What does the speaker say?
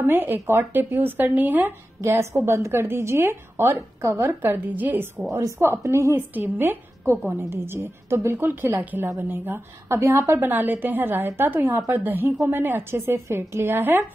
हमें एक और टिप यूज करनी है, गैस को बंद कर दीजिए और कवर कर दीजिए इसको, और इसको अपने ही स्टीम में कुक होने दीजिए, तो बिल्कुल खिला खिला बनेगा। अब यहाँ पर बना लेते हैं रायता। तो यहाँ पर दही को मैंने अच्छे से फेंट लिया है।